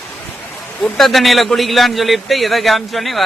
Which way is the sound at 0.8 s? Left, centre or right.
Centre.